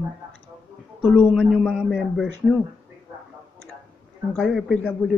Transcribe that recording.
Tulungan yung mga members nyo. Kung kayo ay PWD.